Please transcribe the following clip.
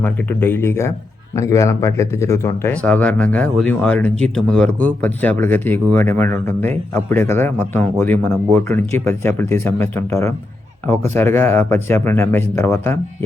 Market డైలీగా మనకి వేలం పాటలు అయితే జరుగుతూ ఉంటాయి. సాధారణంగా ఉదయం 6 నుంచి 9 వరకు పచ్చి చేపలకైతే ఎక్కువగా డిమాండ్ ఉంటుంది. అప్పుడే కదా మొత్తం ఉదయం మనం బోట్ల నుంచి పచ్చి చేపలు తీసి అమ్మేస్తుంటారు. ఒక్కసారిగా ఆ పచ్చి చేపలన్నీ అమ్మేసిన తర్వాత.